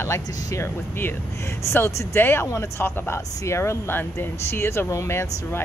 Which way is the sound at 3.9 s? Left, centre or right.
Left.